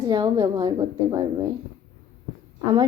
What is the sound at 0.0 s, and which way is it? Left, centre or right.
Speech, centre.